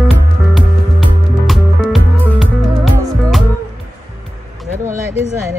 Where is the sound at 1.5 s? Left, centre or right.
Centre.